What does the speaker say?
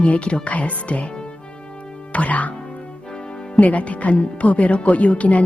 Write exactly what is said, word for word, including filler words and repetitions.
기록하였으되, 보라, 내가 택한 보배롭고 요긴한.